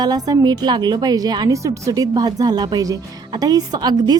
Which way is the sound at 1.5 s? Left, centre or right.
Right.